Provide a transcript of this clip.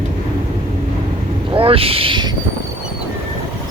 어이씨.